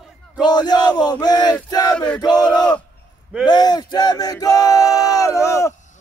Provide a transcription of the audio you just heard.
Koniowo, my chcemy gola! My chcemy gola!